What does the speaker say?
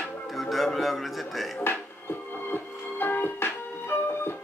Do double ugly today.